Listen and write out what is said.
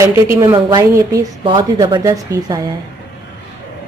Quantity में मंगवाई ये पीस, बहुत ही ज़बरदस्त पीस आया है।